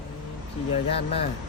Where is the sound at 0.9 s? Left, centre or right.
Left.